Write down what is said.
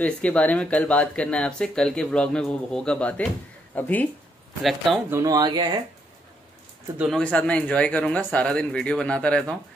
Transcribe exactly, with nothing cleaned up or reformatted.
तो इसके बारे में कल बात करना है आपसे, कल के व्लॉग में वो होगा बातें। अभी रखता हूँ, दोनों आ गया है तो दोनों के साथ मैं एंजॉय करूँगा, सारा दिन वीडियो बनाता रहता हूँ।